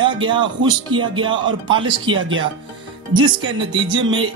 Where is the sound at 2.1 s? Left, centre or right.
Right.